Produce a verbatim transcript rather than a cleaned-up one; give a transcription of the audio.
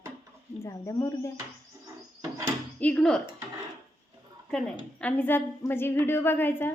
जाऊ द्या, मरू द्या, इग्नोर का नाही. आम्ही जात म्हणजे व्हिडिओ बघायचा.